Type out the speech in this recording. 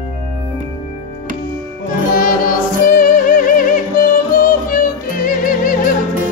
Let us take the love you give.